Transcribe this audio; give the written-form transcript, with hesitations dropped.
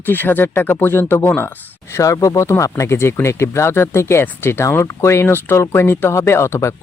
25,000 টাকা পর্যন্ত বোনাস। সর্বপ্রথম আপনাকে যে কোনো একটি ব্রাউজার থেকে অ্যাপসটি ডাউনলোড করে ইনস্টল করে নিতে হবে অথবা।